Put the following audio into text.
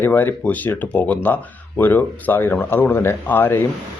വാരി പൂശിയിട്ട് പോകുന്ന ഒരു സാഹചര്യമാണ്. അതുകൊണ്ട് തന്നെ ആരെയും